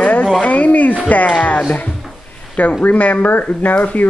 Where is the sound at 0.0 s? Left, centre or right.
Left.